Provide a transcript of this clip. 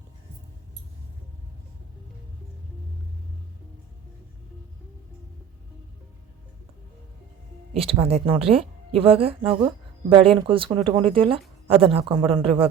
ಇಷ್ಟು ಬಂದೈತೆ ನೋಡಿರಿ. ಇವಾಗ ನಾವು ಬ್ಯಾಳೆಯನ್ನು ಕುದಿಸ್ಕೊಂಡು ಇಟ್ಕೊಂಡಿದ್ದೀವಲ್ಲ, ಅದನ್ನು ಹಾಕೊಂಬಿಡೋಣ್ರಿ ಇವಾಗ.